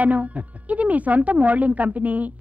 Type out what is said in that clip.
ఇది మీ సొంత modelling company.